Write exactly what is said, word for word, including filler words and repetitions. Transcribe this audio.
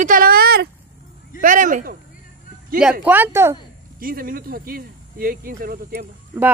Ahorita la voy a dar. Espéreme. ¿De a cuánto? quince minutos aquí y hay quince el otro tiempo. Va.